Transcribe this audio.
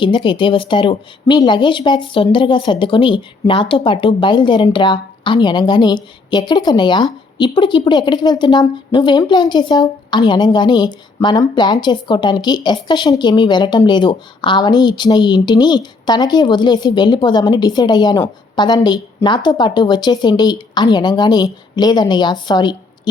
కిందకైతే వస్తారు. మీ luggage bags తొందరగా సర్దుకొని నాతో పాటు బయలుదేరంట్రా అని అనగానే, ఎక్కడికన్నయ్యా, ఇప్పటికిప్పుడు ఎక్కడికి వెళ్తున్నాం, నువ్వేం ప్లాన్ చేశావు అని అనగానే, మనం ప్లాన్ చేసుకోవటానికి ఎస్కర్షన్కి ఏమీ వెళ్ళటం లేదు. ఆవని ఇచ్చిన ఈ ఇంటిని తనకే వదిలేసి వెళ్ళిపోదామని డిసైడ్ అయ్యాను. పదండి, నాతో పాటు వచ్చేసేయండి అని అనగానే, లేదన్నయ్య సారీ.